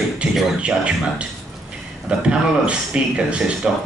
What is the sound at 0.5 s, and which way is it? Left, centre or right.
Speech, centre.